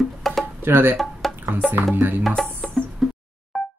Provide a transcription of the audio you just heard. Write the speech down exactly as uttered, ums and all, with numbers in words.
こちらで完成になります。